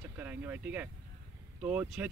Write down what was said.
चक्कर आएंगे भाई, ठीक है। तो 6।